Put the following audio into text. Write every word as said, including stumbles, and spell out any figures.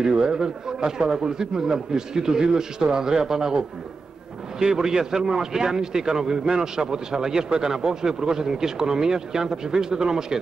Κυρίου Έβερτ. Ας παρακολουθήσουμε την αποκλειστική του δήλωση στον Ανδρέα Παναγόπουλο. Κύριε Υπουργέ, θέλουμε να μας πείτε αν είστε ικανοποιημένος από τις αλλαγές που έκανε απόψε ο Υπουργός Εθνικής Οικονομίας και αν θα ψηφίσετε το νομοσχέδιο.